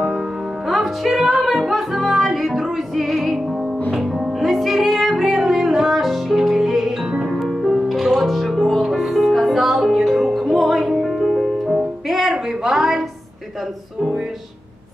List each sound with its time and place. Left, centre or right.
0.7 s music: centre